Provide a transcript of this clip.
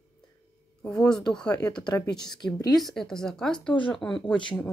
Воздуха. Это тропический бриз. Это заказ тоже. Он очень-очень.